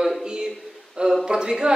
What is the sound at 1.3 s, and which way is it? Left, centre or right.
Speech, right.